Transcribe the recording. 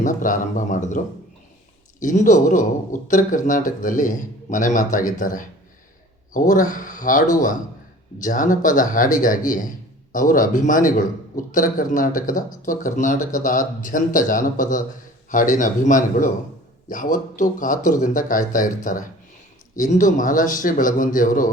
ಪ್ರಾರಂಭ ಮಾಡಿದ್ರು. ಇಂದು ಅವರು ಉತ್ತರ ಕರ್ನಾಟಕದಲ್ಲಿ ಮನೆ ಮಾತಾಗಿದ್ದಾರೆ. ಅವರ ಹಾಡುವ ಜಾನಪದ ಹಾಡಿಗಾಗಿ ಅವರ ಅಭಿಮಾನಿಗಳು ಉತ್ತರ ಕರ್ನಾಟಕದ ಅಥವಾ ಕರ್ನಾಟಕದಾದ್ಯಂತ ಜಾನಪದ ಹಾಡಿನ ಅಭಿಮಾನಿಗಳು ಯಾವತ್ತೂ ಕಾತುರದಿಂದ ಕಾಯ್ತಾ ಇರ್ತಾರೆ. ಇಂದು ಮಾಲಾಶ್ರೀ ಬೆಳಗುಂದಿಯವರು.